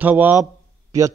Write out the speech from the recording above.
अथवाप्यथ।